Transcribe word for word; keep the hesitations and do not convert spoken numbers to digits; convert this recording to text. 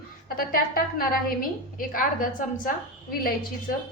आता त्यात टाकणार आहे मी एक अर्धा चमचा विलायचीचं.